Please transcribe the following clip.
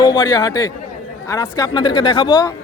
চৌবাড়িয়া হাটে। আর আজকে আপনাদেরকে দেখাবো।